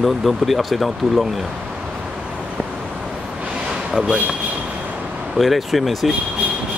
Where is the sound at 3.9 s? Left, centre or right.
Right.